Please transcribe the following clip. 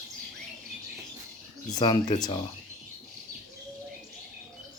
জানতে চাওয়া।